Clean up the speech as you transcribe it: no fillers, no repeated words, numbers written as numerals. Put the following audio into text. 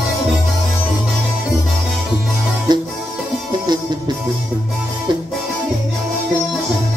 (no speech)